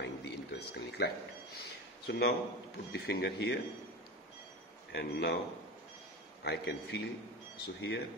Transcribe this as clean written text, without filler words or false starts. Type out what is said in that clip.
The interscalene cleft. So now put the finger here, and now I can feel. So here.